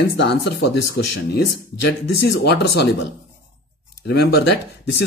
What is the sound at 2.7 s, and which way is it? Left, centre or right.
Speech, left.